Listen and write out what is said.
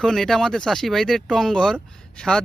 এখন এটা আমাদের চাষি ভাইদের টংঘর।